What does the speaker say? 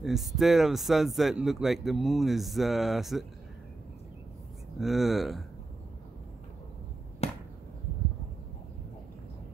Instead of sunset, look like the moon is.